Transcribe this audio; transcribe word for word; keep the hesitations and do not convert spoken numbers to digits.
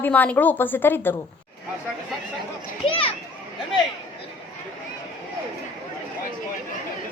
ಅಭಿಮಾನಿಗಳು ಉಪಸ್ಥಿತರಿದ್ದರು.